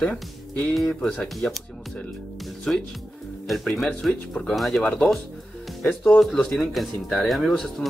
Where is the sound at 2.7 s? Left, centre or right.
Centre.